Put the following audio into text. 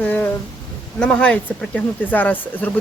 Намагаються притягнути зараз, зробити.